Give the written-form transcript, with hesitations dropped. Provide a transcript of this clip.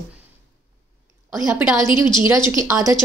और यहाँ पे डाल दे रही हूँ जीरा, जो कि आधा।